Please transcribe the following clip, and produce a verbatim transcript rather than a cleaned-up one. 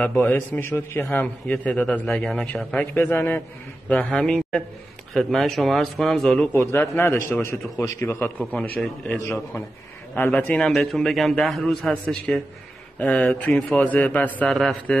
باعث می‌شد که هم یه تعداد از لگنا کپک بزنه و همین که خدمت شما عرض کنم زالو قدرت نداشته باشه تو خشکی بخواد کوکونش اجرا کنه. البته اینم بهتون بگم ده روز هستش که تو این فاز بستر رفته.